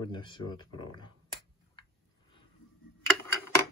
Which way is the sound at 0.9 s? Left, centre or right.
Centre.